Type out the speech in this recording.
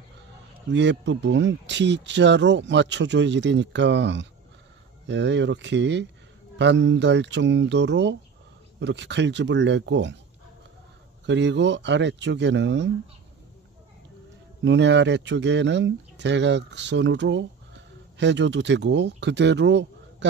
위에 부분 T자로 맞춰줘야 되니까 이렇게 반달 정도로 이렇게 칼집을 내고, 그리고 아래쪽에는 눈의 아래쪽에는 대각선으로 해줘도 되고 그대로.